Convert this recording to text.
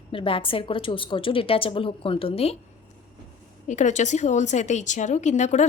మీరు back side కూడా చూసుకోవచ్చు, డిటాచబుల్ హుక్ ఉంటుంది. ఇక్కడ వచ్చేసి హోల్స్ అయితే ఇచ్చారు. కింద కూడా.